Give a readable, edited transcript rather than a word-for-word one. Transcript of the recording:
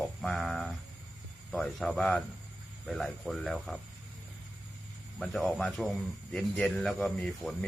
อกมา ต่อยชาวบ้านไปหลายคนแล้วครับ มันจะออกมาช่วงเย็นๆแล้วก็มีฝน